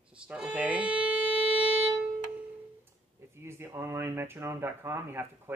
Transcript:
So start with A. If you use the onlinemetronome.com, you have to click.